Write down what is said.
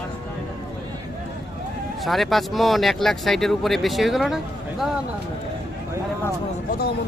5.5 মন 1 লাখ 60-এর উপরে বেশি হয়ে গেল না? না না না, কত?